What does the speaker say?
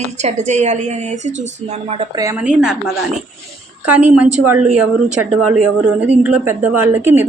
చెడ్డ చేయాలి అనేసి చూస్తుంది అనమాట ప్రేమని, నర్మదాని. కానీ మంచి వాళ్ళు ఎవరు, చెడ్డవాళ్ళు ఎవరు అనేది ఇంట్లో పెద్దవాళ్ళకి.